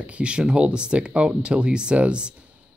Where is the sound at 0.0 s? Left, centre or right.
Right.